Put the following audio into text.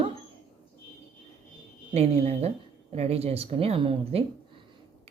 నేను ఇలాగా రెడీ చేసుకుని అమ్మవారిది.